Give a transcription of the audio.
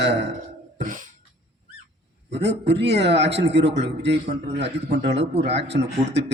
ஒரு பெரிய ஆக்ஷன் ஹீரோக்கள் விஜய் பண்ணுறது, அஜித் பண்ணுற அளவுக்கு ஒரு ஆக்ஷனை கொடுத்துட்டு.